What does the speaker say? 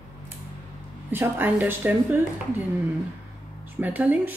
Ich habe einen der Stempel, den Schmetterling.